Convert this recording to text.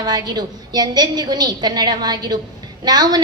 ವಾಗಿರು, ಎಂದೆಂದಿಗೂ ನೀ ಕನ್ನಡವಾಗಿರು. ನಾವು.